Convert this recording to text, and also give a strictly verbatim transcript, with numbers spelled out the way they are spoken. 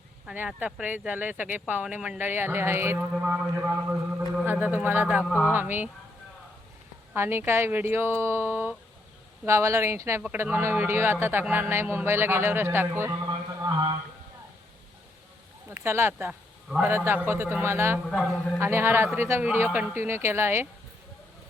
आणि आता फ्रेश झालं आहे, सगळे पाहुणे मंडळी आले आहेत. आता तुम्हाला दाखवू आम्ही. आणि काय व्हिडिओ गावाला रेंज नाही पकडत म्हणून व्हिडिओ आता टाकणार नाही, मुंबईला गेल्यावरच टाकू. मग चला, आता परत दाखवतो तुम्हाला. आणि हा रात्रीचा व्हिडिओ कंटिन्यू केला आहे.